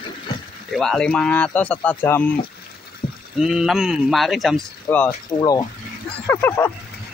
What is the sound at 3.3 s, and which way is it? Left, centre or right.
Speech, centre.